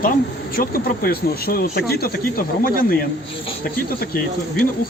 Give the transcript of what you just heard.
Там чітко прописано, що такий-то, такий-то громадянин, такий-то, такий-то, він.